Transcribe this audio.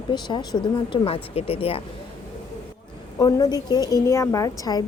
পেশা শুধুমাত্র মাছ কেটে দেয়া। অন্যদিকে ইনি আবার ছাই।